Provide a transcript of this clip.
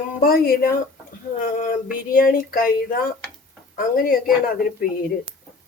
ഇല, ബിരിയാണി കൈത, അങ്ങനെയൊക്കെയാണ് അതിന് പേര്.